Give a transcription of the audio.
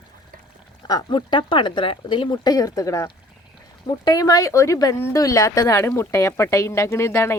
ആ മുട്ടപ്പാണത്ര. ഇതിൽ മുട്ട ചേർത്തുക്കണ. മുട്ടയുമായി ഒരു ബന്ധമില്ലാത്തതാണ് മുട്ടയപ്പട്ട ഉണ്ടാക്കണ. ഇതാണ്.